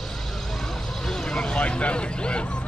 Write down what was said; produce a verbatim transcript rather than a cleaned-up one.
You would have liked that one, Clint.